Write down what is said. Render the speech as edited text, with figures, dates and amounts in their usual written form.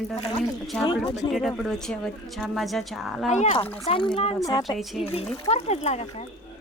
కానీ చేపలు పట్టేటప్పుడు వచ్చే మజా చాలా ఉంటుంది అసలు. మీరు కూడా ఒకసారి ట్రై చేయండి. లాగా.